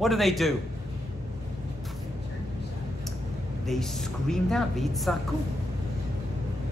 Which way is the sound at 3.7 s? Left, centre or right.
Centre.